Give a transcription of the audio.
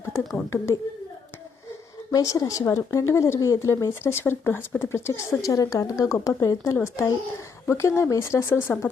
అద్భుతంగా ఉంటుంది. మేషరాశి వారు 2025లో మేషరాశి వారికి బృహస్పతి ప్రత్యక్ష సంచారం కారణంగా గొప్ప ప్రయత్నాలు వస్తాయి. ముఖ్యంగా మేషరాశి వారు సంపద.